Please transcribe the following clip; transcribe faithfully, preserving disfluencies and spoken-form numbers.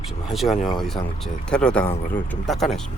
지금 한 시간여 이상 이제 테러 당한 거를 좀 닦아냈습니다.